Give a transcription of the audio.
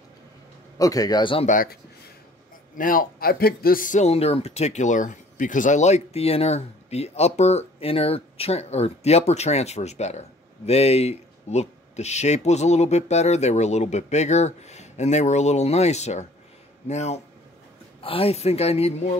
Okay guys, I'm back. Now, I picked this cylinder in particular because I like the upper transfers better. They look, the shape was a little bit better, they were a little bit bigger, and they were a little nicer. Now, I think I need more